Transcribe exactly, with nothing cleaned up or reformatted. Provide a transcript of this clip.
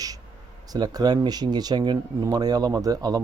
Mesela Crime Machine geçen gün numarayı alamadı. Alamadı.